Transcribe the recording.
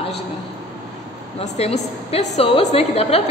Página. Nós temos pessoas, né, que dá para ver.